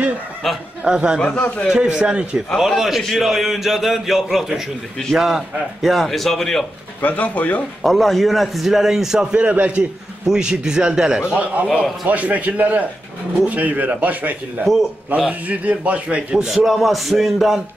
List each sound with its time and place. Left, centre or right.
0.8 s a man's voice: centre
2.5 s a man's voice: centre
7.0 s speech: left
7.8 s a man's voice: centre
9.4 s a man's voice: right
12.1 s a man's voice: right
14.6 s a man's voice: centre
15.0 s a man's voice: right
16.4 s a man's voice: centre